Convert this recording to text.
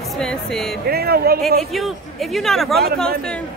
Expensive. It ain't no roller coaster. And if you're not a roller coaster,